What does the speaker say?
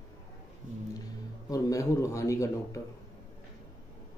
और मैं हूँ रूहानी का डॉक्टर।